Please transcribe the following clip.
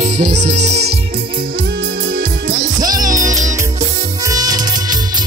Veces. ¡Paisano!